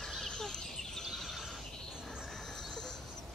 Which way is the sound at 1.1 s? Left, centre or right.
Centre.